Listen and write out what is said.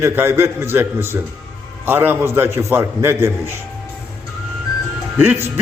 Kaybetmeyecek misin? Aramızdaki fark ne demiş? Hiç.